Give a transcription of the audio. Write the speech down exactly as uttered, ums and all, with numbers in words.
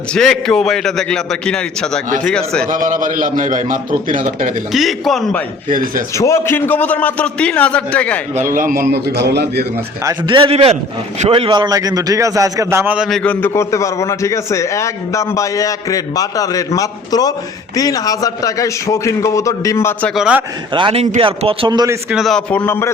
যে কেউ ভাই এটা দেখলে আপনার কেনার ইচ্ছা জাগবে, ঠিক আছে? কথা বাড়াবাড়ি লাভ নাই ভাই, মাত্র তিন হাজার টাকা দিলাম। কি কোন ভাই? দিয়ে দিছি আজকে। শৌখিন কবুতর মাত্র তিন হাজার টাকায়। ভালো না, মন মতো ভালো না, দিয়ে দেবো আজকে। আচ্ছা দিয়ে দিবেন। শরীর ভালো না কিন্তু, ঠিক আছে? আজকে দামাদামি কিন্তু করতে পারবো না, ঠিক আছে? একদম ভাই এক rate, butter rate, মাত্র তিন হাজার টাকায় শৌখিন কবুতর, ডিম বাচ্চা করা রানিং পেয়ার। পছন্দ হলে স্ক্রিনে দেওয়া ফোন নম্বরে।